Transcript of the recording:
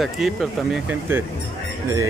Aquí, pero también gente de